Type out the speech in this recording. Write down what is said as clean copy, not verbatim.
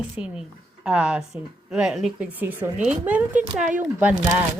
Liquid seasoning. Meron din tayong banana.